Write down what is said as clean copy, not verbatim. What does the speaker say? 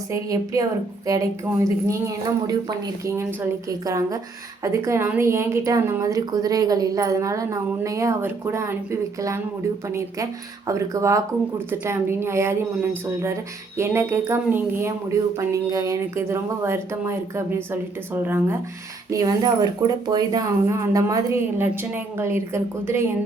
சரி, எப்படி அவருக்கு கிடைக்கும், இதுக்கு நீங்கள் என்ன முடிவு பண்ணியிருக்கீங்கன்னு சொல்லி கேட்குறாங்க. அதுக்கு நான் வந்து என்கிட்ட அந்த மாதிரி குதிரைகள் இல்லை, அதனால் நான் உன்னையே அவர் கூட அனுப்பி வைக்கலான்னு முடிவு பண்ணியிருக்கேன், அவருக்கு வாக்கும் கொடுத்துட்டேன் அப்படின்னு யயாதி மன்னன் சொல்கிறாரு. என்னை கேட்காம நீங்கள் ஏன் முடிவு பண்ணீங்க, எனக்கு இது ரொம்ப வருத்தமாக இருக்குது அப்படின்னு சொல்லிட்டு சொல்கிறாங்க. நீ வந்து அவர் கூட போய் தான் ஆகணும், அந்த மாதிரி லட்சணங்கள் இருக்கிற குதிரை எந்த